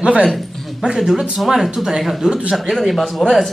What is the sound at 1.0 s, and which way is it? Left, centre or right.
Speech, centre.